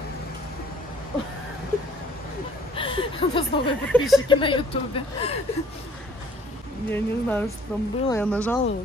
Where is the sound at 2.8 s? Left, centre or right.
Centre.